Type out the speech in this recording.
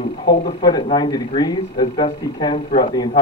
Hold the foot at 90 degrees as best he can throughout the entire